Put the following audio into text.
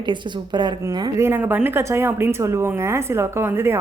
Taste சூப்பராக இருக்குங்க. இதே நாங்கள் பண்ணு கச்சாயம் அப்படின்னு சொல்லுவோங்க. சில பக்கம் வந்து இதை